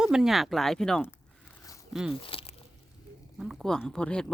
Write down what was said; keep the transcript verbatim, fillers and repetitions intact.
มันยากหลายพี่น้อง อืม มันกว้างพอเฮ็ด